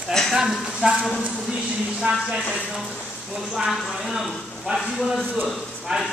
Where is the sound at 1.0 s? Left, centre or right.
Centre.